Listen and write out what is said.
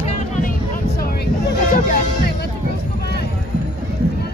Honey, I'm sorry. It's okay. Hey, let the girls go by.